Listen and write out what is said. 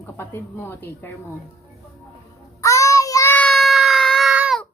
Kapatid mo, take care mo. Ayaw!